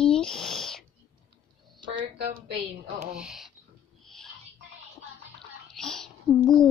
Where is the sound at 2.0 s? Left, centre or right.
Right.